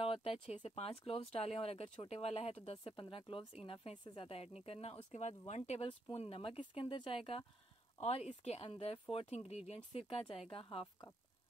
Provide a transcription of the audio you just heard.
होता है 6 से 5 क्लोव्स डालें और अगर छोटे वाला है तो 10 से 15 क्लोव्स इनफ है, इससे ज़्यादा ऐड नहीं करना। उसके बाद 1 टेबल स्पून नमक इसके अंदर जाएगा और इसके अंदर फोर्थ इंग्रेडिएंट सिरका जाएगा हाफ कप।